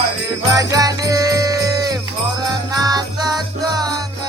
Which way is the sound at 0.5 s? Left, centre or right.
Centre.